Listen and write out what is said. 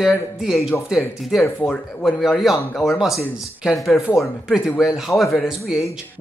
The age of 30. Therefore, when we are young, our muscles can perform pretty well. However, as we age,